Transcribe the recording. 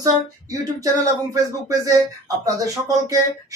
Sir YouTube channel এবং Facebook পেজে আপনাদের সকলকে।